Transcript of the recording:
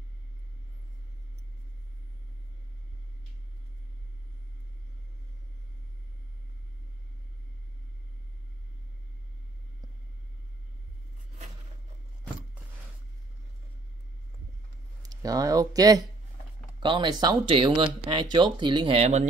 Rồi ok. Con này 6 triệu người, ai chốt thì liên hệ mình.